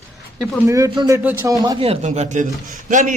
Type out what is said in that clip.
ఇప్పుడు మేము ఎటు నుండి ఎటు వచ్చామో మాకే అర్థం కావట్లేదు. కానీ.